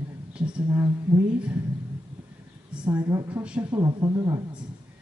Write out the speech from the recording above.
Just allow weave, side rock, cross shuffle off on the right.